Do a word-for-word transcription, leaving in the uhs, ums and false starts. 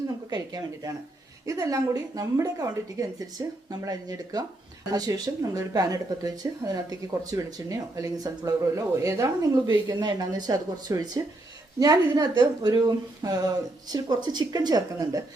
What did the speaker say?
നമുക്ക് കഴിക്കാൻ വേണ്ടിയിട്ടാണ്. ഇതെല്ലാം കൂടി നമ്മുടെ ക്വാണ്ടിറ്റിക്ക് അനുസരിച്ച് നമ്മൾ അരിഞ്ഞെടുക്കുക. അതിനുശേഷം നമ്മളൊരു പാൻ അടുപ്പത്ത് വെച്ച് അതിനകത്തേക്ക് കുറച്ച് വെളിച്ചെണ്ണയോ അല്ലെങ്കിൽ സൺഫ്ലവർ ഓയിലോ ഏതാണ് നിങ്ങൾ ഉപയോഗിക്കുന്ന എണ്ണ എന്ന് വെച്ചാൽ അത് കുറച്ച് ഒഴിച്ച്, ഞാൻ ഇതിനകത്ത് ഒരു ഇച്ചിരി കുറച്ച് ചിക്കൻ ചേർക്കുന്നുണ്ട്.